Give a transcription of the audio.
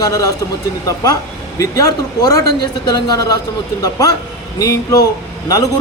రాష్ట్రం వచ్చింది తప్ప, విద్యార్థులు పోరాటం చేస్తే తెలంగాణ రాష్ట్రం వచ్చింది తప్ప, నీ ఇంట్లో నలుగురు.